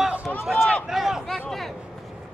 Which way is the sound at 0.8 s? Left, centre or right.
Centre.